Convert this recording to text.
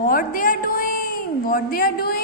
What they are doing? What they are doing?